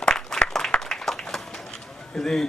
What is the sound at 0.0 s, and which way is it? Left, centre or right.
Applause, centre.